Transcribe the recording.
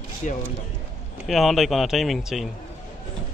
Pia Honda. Pia Honda iko na timing chain.